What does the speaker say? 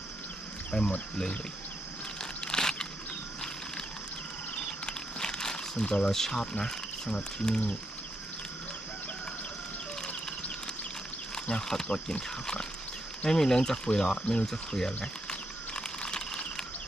ไปหมดเลย ส่วนตัวเราชอบนะสำหรับที่นี่ อยากขอตัวกินข้าวก่อน ไม่มีเรื่องจะคุยแล้วไม่รู้จะคุยอะไร